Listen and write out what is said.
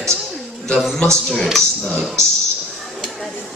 The Mustard Slugs.